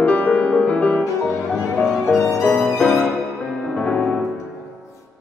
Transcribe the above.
(no speech)